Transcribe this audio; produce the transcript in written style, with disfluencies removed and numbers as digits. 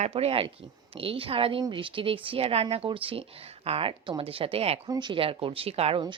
তারপরে আর কি, এই সারাদিন বৃষ্টি দেখছি আর রান্না করছি, আর তোমাদের সাথে এখন শেয়ার করছি, কারণ।